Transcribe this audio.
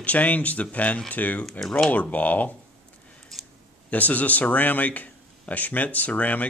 Change the pen to a roller ball. This is a ceramic, a Schmidt ceramic.